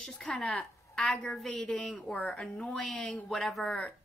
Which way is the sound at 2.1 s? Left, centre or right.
Left.